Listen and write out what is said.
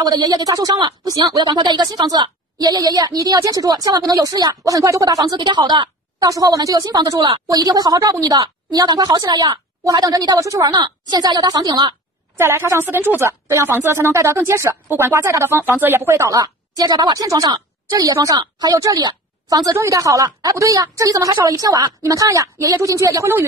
我的爷爷给砸受伤了，不行，我要赶快盖一个新房子。爷爷，爷爷，你一定要坚持住，千万不能有事呀！我很快就会把房子给盖好的，到时候我们就有新房子住了。我一定会好好照顾你的，你要赶快好起来呀！我还等着你带我出去玩呢。现在要搭房顶了，再来插上4根柱子，这样房子才能盖得更结实。不管刮再大的风，房子也不会倒了。接着把瓦片装上，这里也装上，还有这里，房子终于盖好了。哎，不对呀，这里怎么还少了一片瓦？你们看呀，爷爷住进去也会漏雨。